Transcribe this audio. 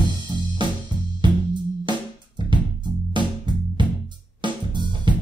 (no speech)